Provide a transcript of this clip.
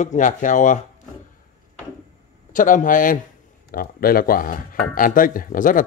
Nhạc theo chất âm 2N. Đó, đây là quả họng Antec này, nó rất là